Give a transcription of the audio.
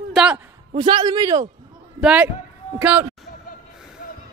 That was that the middle? Right, count.